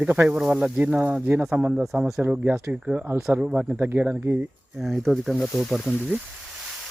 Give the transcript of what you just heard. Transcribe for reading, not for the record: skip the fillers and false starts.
అధిక ఫైబర్ వల్ల జీర్ణ సంబంధ సమస్యలు, గ్యాస్ట్రిక్ అల్సర్ వాటిని తగ్గించడానికి ఇతోధికంగా తోడ్పడుతుంది ఇది.